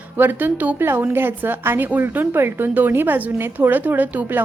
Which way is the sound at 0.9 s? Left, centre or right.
Right.